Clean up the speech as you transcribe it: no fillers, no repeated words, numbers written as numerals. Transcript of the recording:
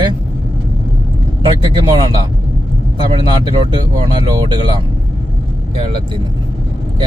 ട്രക്കൊക്കെ പോകണണ്ട, തമിഴ്നാട്ടിലോട്ട് പോണ ലോഡുകളാണ് കേരളത്തിൽ നിന്ന്.